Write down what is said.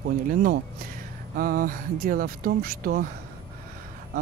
Поняли. Но дело в том, что